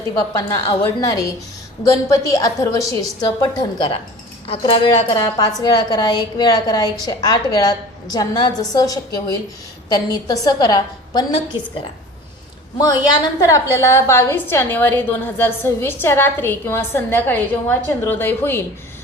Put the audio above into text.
बाप्पांना आवडणारे गणपती अथर्वशीर्षचं पठण करा. 11 वेळा करा, 5 वेळा करा, 1 वेळा करा, 108 वेळा, ज्यांना जसं शक्य होईल त्यांनी तसं करा, पण नक्कीच करा. मग यानंतर आपल्याला 22 जानेवारी 2026च्या रात्री किंवा संध्याकाळी जेव्हा चंद्रोदय होईल.